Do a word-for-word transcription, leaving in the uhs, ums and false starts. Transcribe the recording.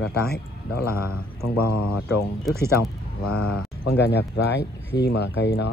Ra trái, đó là phân bò trộn trước khi trồng và phân gà Nhật rải khi mà cây nó.